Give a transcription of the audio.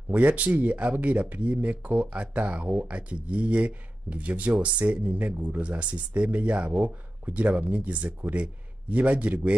Ngo yaciye abwira Prime ko ataho akigiye, ngo ivyo vyose ni integuro za système yabo kugira bamwigize kure yibagirwe.